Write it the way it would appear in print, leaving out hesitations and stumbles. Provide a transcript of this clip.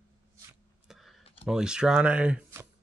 Molly Strano.